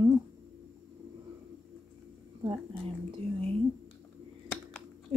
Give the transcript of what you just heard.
What I'm doing.